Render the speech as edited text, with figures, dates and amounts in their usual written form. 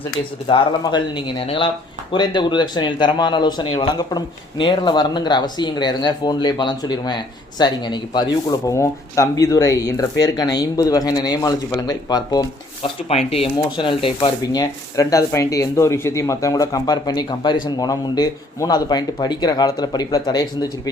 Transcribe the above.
கன்சல்டேஷனுக்கு தாராளமாக நீங்கள் நினைக்கலாம். குறைந்த குருதட்சணையில் தரமான ஆலோசனைகள் வழங்கப்படும். நேரில் வரணுங்கிற அவசியம் கிடையாதுங்க, ஃபோன்லேயே பலன் சொல்லிடுவேன். சரிங்க, இன்றைக்கி பதிவுக்குள்ளே போவோம். தம்பிதுரை என்ற பேருக்கான 50 வகையான நேமாலஜி பலன்களை பார்ப்போம். First point, emotional டைப்பாக இருப்பீங்க. ரெண்டாவது பாயிண்ட்டு, எந்த ஒரு விஷயத்தையும் மற்றவங்க கூட கம்பேர் பண்ணி கம்பேரிசன் குணம் உண்டு. மூணாவது பாயிண்ட்டு, படிக்கிற காலத்தில் படிப்பில் தடையை சந்திச்சிருப்பீங்க.